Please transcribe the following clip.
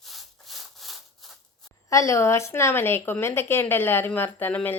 Hello, അസ്സലാമു അലൈക്കും. എന്തൊക്കെയുണ്ട് എല്ലാവരും വർത്തമാനം?